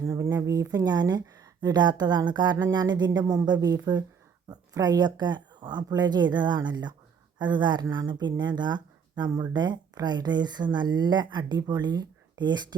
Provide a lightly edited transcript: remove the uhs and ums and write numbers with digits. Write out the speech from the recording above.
പിന്നെ ബീഫ് ഞാൻ ഇടാത്തതാണ്, കാരണം ഞാൻ ഇതിന്റെ മുമ്പ് ബീഫ് ഫ്രൈ ഒക്കെ അപ്ലൈ ചെയ്തതാണല്ലോ, അത് കാരണമാണ്. പിന്നെ ഇതാ നമ്മളുടെ ഫ്രൈഡ് റൈസ് നല്ല അടിപൊളി ടേസ്റ്റി.